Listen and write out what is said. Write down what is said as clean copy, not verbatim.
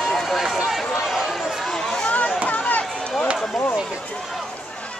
Not tomorrow, but.